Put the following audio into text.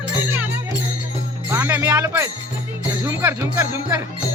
बांब्या, मी आलो पाहिजे. झुम कर, झुम कर, झुम कर.